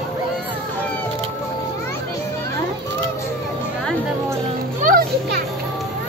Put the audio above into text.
Музыка.